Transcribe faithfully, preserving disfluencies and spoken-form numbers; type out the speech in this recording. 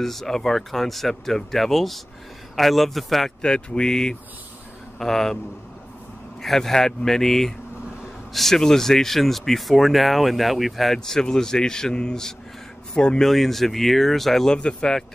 Of our concept of devils. I love the fact that we um, have had many civilizations before now and that we've had civilizations for millions of years. I love the fact